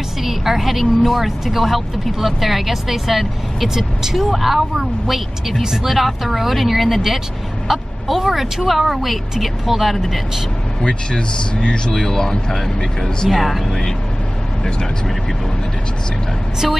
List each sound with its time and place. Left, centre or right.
0.2 s a woman's voice: centre
10.8 s speech: left
13.3 s a woman's voice: centre